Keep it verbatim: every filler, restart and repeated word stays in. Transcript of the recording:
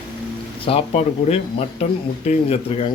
சாப்பாடு கூட மட்டன் முட்டையும் சேர்த்துருக்காங்க.